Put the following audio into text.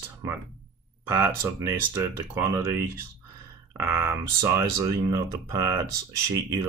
My parts I've nested, the quantities, sizing of the parts, sheet